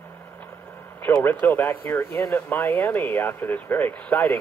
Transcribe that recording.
Joe Rizzo back here in Miami after this very exciting